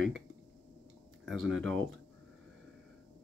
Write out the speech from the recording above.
As an adult.